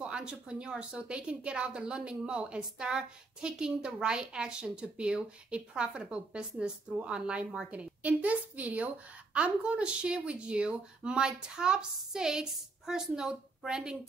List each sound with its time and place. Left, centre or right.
0.0 s a woman's voice: centre